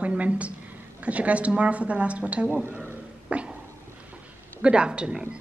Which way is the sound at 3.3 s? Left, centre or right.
Right.